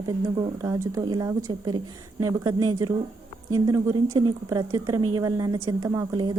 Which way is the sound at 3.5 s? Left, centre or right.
Centre.